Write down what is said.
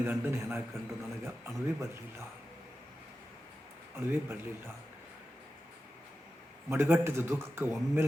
ಗಂಡನ ಹೆಣ ಕಂಡು ನನಗೆ ಅಳುವೇ ಬರಲಿಲ್ಲ, ಅಳುವೇ ಬರಲಿಲ್ಲ. ಮಡುಗಟ್ಟಿದ ದುಃಖಕ್ಕೆ ಒಮ್ಮೆಲೆ.